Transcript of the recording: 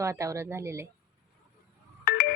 वातावरण झालेलं आहे.